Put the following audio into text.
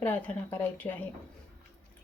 प्रार्थना करायची आहे.